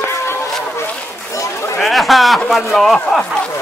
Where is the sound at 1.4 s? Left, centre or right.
Left.